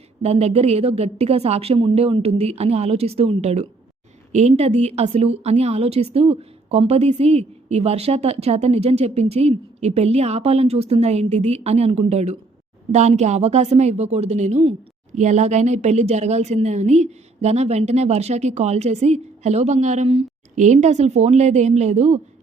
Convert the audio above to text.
దాని దగ్గర ఏదో గట్టిగా సాక్ష్యం ఉండే ఉంటుంది అని ఆలోచిస్తూ ఉంటాడు. ఏంటది అసలు అని ఆలోచిస్తూ కొంపదీసి ఈ వర్ష చేత నిజం చెప్పించి ఈ పెళ్ళి ఆపాలని చూస్తుందా ఏంటిది అని అనుకుంటాడు. దానికి అవకాశమే ఇవ్వకూడదు, నేను ఎలాగైనా ఈ పెళ్ళి జరగాల్సిందే అని గన వెంటనే వర్షకి కాల్ చేసి, హలో బంగారం, ఏంటి అసలు ఫోన్ లేదు ఏం లేదు,